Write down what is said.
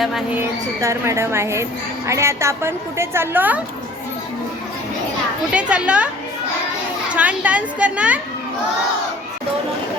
आहेत, सुतार मॅडम आहेत. आणि आता आपण कुठे चाललो? कुठे चाललो? छान डान्स करणार. दोन.